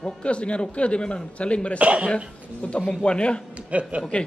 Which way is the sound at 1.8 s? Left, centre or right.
Right.